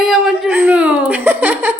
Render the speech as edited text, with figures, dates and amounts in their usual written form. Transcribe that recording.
আমার জন্য।